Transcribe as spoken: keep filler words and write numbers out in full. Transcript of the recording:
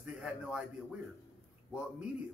They had no idea where. Well, immediately.